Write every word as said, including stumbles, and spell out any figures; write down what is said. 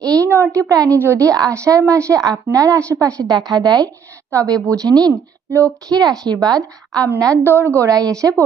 এই নটি প্রাণী যদি আষাঢ় মাসে আপনার আশেপাশে দেখা দেয়, তবে বুঝে নিন লক্ষ্মীর আশীর্বাদ আপনার দোরগোড়ায় এসে।